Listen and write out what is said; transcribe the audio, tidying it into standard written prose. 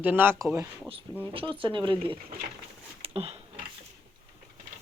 Одинакове. Господи, нічого це не вредить.